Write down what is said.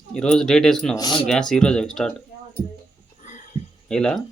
ఈరోజు date వేసుకున్నావా? Gas ఈరోజు start ఇలా.